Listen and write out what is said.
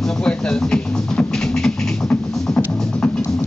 No puede estar así.